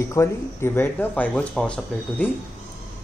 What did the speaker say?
Equally divide the 5 volts power supply to the